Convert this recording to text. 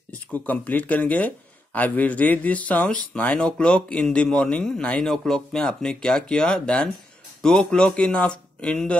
इसको complete करेंगे। I will read this sums. 9 o'clock in the morning, 9 o'clock में आपने क्या किया? Then 2 o'clock in the